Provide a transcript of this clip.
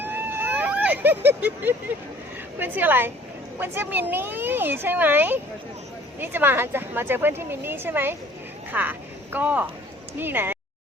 เพื่อนชื่ออะไร เพื่อนชื่อมินนี่ใช่ไหม นี่จะมาเจอเพื่อนที่มินนี่ใช่ไหมค่ะ ก็นี่ไหน